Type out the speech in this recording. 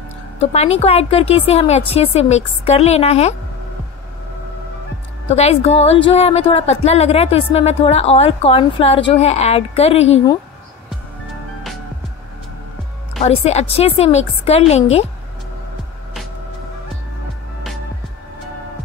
तो पानी को ऐड करके इसे हमें अच्छे से मिक्स कर लेना है। तो गाइस घोल जो है हमें थोड़ा पतला लग रहा है, तो इसमें मैं थोड़ा और कॉर्नफ्लावर जो है ऐड कर रही हूँ और इसे अच्छे से मिक्स कर लेंगे।